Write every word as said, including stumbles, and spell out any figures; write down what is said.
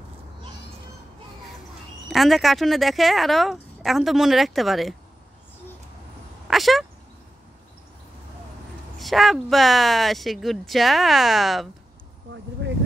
এখন যে কার্টুনে দেখে আরও এখন তো মনে রাখতে পারে। আসো, সাব্বাস, গুড জব।